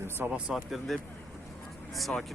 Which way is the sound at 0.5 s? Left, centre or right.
Centre.